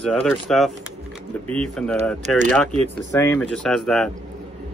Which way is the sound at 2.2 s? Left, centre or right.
Right.